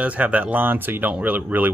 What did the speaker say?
It does have that line, so you don't really, really